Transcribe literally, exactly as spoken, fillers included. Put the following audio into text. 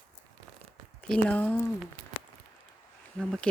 พี่น้อง เรามาเก็บ